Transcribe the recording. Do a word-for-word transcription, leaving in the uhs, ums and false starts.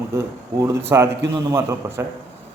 നമുക്ക് കൂടുതൽ സാധിക്കുന്നു എന്ന് മാത്രം. പക്ഷേ.